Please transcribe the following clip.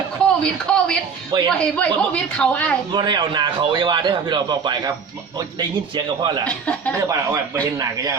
โควิดโควิดบ่ให้โควิดเขาอ้าย บ่ได้เอาหนาเขาอย่าว่าเด้อครับพี่น้องบอกไปครับโอ๊ยได้ยินเสียงกับพ่อล่ะเรื่องบ้านเอาไว้บ่เห็นหน้าก็ย่า